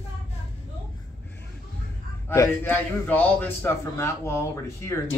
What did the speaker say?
Yeah, you moved all this stuff from that wall over to here.